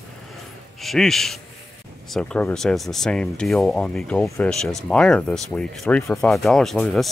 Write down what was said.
Sheesh. So Kroger's has the same deal on the goldfish as Meijer this week. 3 for $5. Look at this.